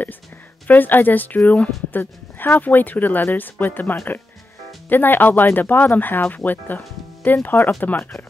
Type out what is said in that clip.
First, I just drew the halfway through the letters with the marker. Then I outlined the bottom half with the thin part of the marker.